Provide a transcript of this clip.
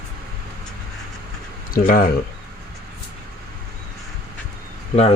ล่าง